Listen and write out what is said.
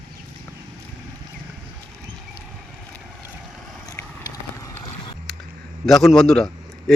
দেখুন বন্ধুরা,